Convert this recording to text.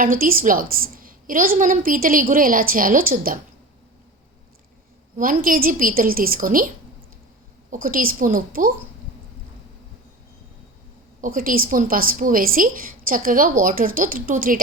Pranuthi's vlogs. ఈరోజు మనం పీతల ఇగురు ఎలా చేయాలో చూద్దాం. 1 కేజీ పీతలు తీసుకొని 1 టీ స్పూన్ ఉప్పు, 1 టీ స్పూన్ పసుపు వేసి చక్కగా వాటర్తో 2-3.